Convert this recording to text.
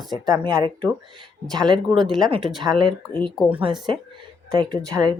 তা আমি আরেকটু ঝালের গুঁড়ো দিলাম, একটু ঝালের কম হয়েছে, তাই একটু ঝালের।